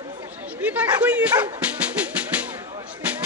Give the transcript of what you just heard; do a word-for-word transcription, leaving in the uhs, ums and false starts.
Evacuieren.